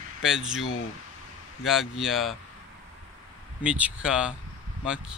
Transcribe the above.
Peđu, Gagija, Mićka, Maki.